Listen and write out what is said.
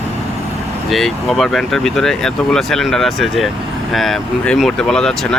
যে এই কভার ভ্যানটার ভিতরে এতগুলো সিলিন্ডার আছে যে এই মুহূর্তে বলা যাচ্ছে না।